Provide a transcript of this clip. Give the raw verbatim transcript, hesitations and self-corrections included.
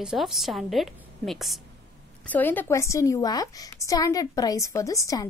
Of standard mix. So in the question you have standard price for the standard.